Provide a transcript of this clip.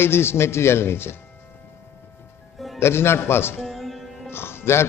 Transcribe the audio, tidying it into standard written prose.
This material nature. That is not possible. Therefore,